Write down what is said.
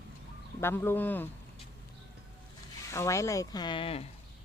บำรุง เอาไว้เลยค่ะ